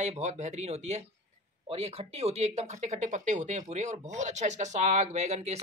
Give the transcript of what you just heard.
ये बहुत बेहतरीन होती है और ये खट्टी होती है, एकदम खट्टे खट्टे पत्ते होते हैं पूरे, और बहुत अच्छा इसका साग बैगन के।